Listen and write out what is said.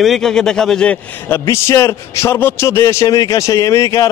আমেরিকাকে দেখাবে যে বিশ্বের সর্বোচ্চ দেশ আমেরিকা, সেই আমেরিকার।